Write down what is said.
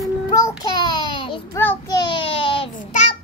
Broken. It's broken. Stop.